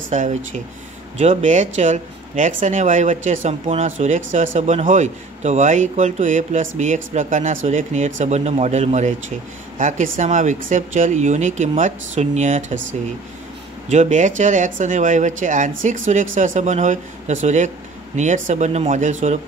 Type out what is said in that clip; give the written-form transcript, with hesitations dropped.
દર્શાવે છે. જો બે ચલ એક્સ અને વાય વચ્ચે સંપૂર્ણ સુરેખ સહસંબંધ હોય તો y equal to a plus b x પ્રકારના સુરેખ નિયત સંબંધનું મોડેલ મળે છે. આ કિસ્સામાં વિક્ષેપ ચલ યુની કિંમત 0 થશે. જો બે ચલ એક્સ અને વાય વચ્ચે આંશિક સુરેખ સહસંબંધ હોય તો સુરેખ નિયત સંબંધનું મોડેલ સ્વરૂપ.